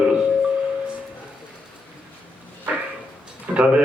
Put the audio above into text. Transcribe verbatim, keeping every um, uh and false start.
Tabii.